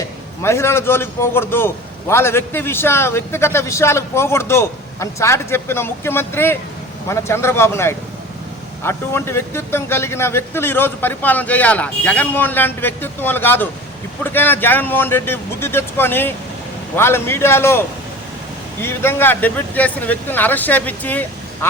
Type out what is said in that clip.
మహిళల జోలికి పోకూడదు, వాళ్ళ వ్యక్తిగత విషయాలకు పోకూడదు అని చాటి చెప్పిన ముఖ్యమంత్రి మన చంద్రబాబు నాయుడు. అటువంటి వ్యక్తిత్వం కలిగిన వ్యక్తులు ఈరోజు పరిపాలన చేయాలా, జగన్మోహన్ లాంటి వ్యక్తిత్వం వాళ్ళు కాదు. ఇప్పటికైనా జగన్మోహన్ రెడ్డి బుద్ధి తెచ్చుకొని వాళ్ళ మీడియాలో ఈ విధంగా డెబిట్ చేసిన వ్యక్తిని అరెస్ట్ చేయించి.